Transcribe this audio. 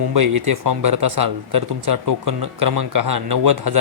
मुंबई येथे फॉर्म भरत असाल तर तुमचा टोकन क्रमांक हा 90,000.